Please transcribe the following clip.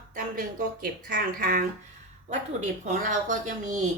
ตำลึงก็เก็บข้างทาง วัตถุดิบของเราก็จะมี